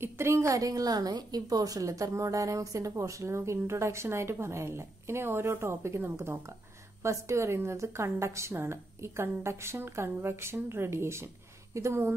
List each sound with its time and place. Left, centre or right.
0.0 s a woman's voice: right
7.0 s a woman's voice: right